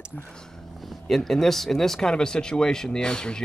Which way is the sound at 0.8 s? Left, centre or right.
Centre.